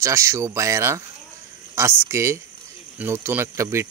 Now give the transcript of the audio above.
চাষি ও ভাইয়েরা, আজকে নতুন একটা বিট।